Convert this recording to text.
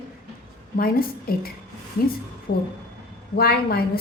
Minus 8 means 4 y minus.